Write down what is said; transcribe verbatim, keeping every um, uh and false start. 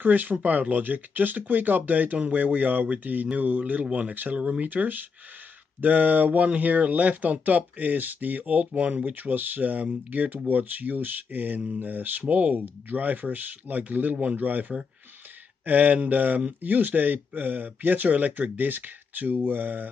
Chris from Pirate Logic. Just a quick update on where we are with the new Little One accelerometers. The one here left on top is the old one, which was um, geared towards use in uh, small drivers like the Little One driver, and um, used a uh, piezoelectric disc to uh,